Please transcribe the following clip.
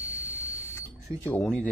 스위치가 ON이.